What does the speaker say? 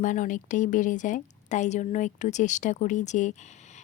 অনেকটাই বেড়ে যায়। তাই জন্য একটু চেষ্টা করি যে।